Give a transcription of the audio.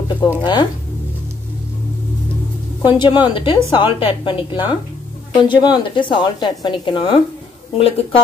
போட்டுக்கோங்க. கொஞ்சமாக வந்துட்டு சால்ட் ஆட் பண்ணிக்கலாம். கொஞ்சமாக வந்துட்டு சால்ட் ஆட் பண்ணிக்கலாம். உங்களுக்கு.